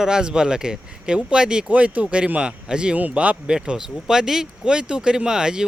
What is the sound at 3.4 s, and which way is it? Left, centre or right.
A man's voice, right.